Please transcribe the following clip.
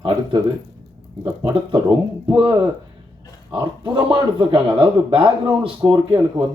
அடுத்தது இந்த படத்தை ரொம்ப அற்புதமாக எடுத்திருக்காங்க. அதாவது பேக்ரவுண்ட் ஸ்கோருக்கு எனக்கு வந்து.